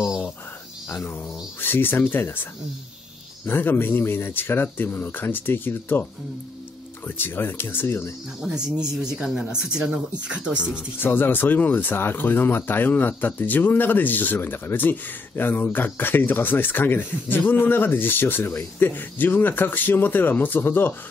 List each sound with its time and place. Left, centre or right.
0.8 s a sound: left
3.4 s speech: left
7.1 s speech: left
8.4 s speech: centre
11.0 s speech: left